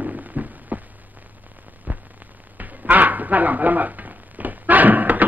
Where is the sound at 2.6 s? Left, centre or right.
Right.